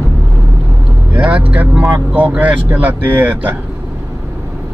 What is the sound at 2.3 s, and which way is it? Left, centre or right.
Speech, right.